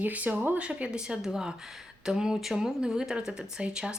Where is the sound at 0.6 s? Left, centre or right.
Right; by 1.5 s centre.